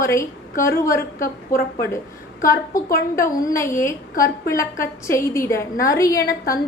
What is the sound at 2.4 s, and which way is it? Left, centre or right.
A woman's voice, centre.